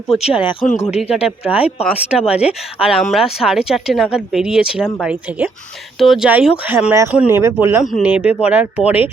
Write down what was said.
পড়ছি। আর এখন ঘড়ির কাঁটায় প্রায় 5টা বাজে, আর আমরা 4:30 নাগাদ বেরিয়েছিলাম বাড়ি থেকে। তো যাই হোক, আমরা এখন নেমে পড়লাম। নেমে পড়ার পরে।